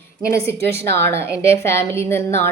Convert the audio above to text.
ഇങ്ങനെ സിറ്റുവേഷൻ ആണ്, എന്റെ ഫാമിലിയിൽ നിന്നാണ്.